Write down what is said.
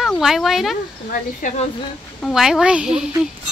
Ông quay quay đó. On va aller faire un vœu. Ông quay quay.